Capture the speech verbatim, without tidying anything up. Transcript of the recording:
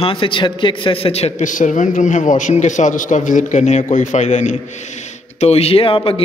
यहाँ से छत की एक्सेस है, छत पे सर्वेंट रूम है वॉशरूम के साथ, उसका विज़िट करने का कोई फ़ायदा नहीं है। तो ये आप।